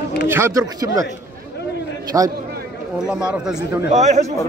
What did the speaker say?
شحال درك تماك؟ شحال؟ والله ما عرفت الزيتوني.